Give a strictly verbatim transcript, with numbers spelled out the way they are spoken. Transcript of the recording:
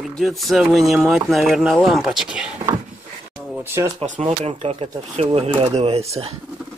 Придется вынимать, наверное, лампочки. Вот сейчас посмотрим, как это все выглядывается.